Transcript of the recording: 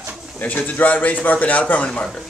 Make sure it's a dry erase marker, not a permanent marker.